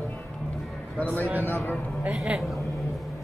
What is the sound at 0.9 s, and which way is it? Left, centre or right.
Speech, left.